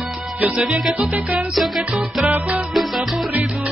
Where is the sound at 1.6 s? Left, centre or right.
Centre.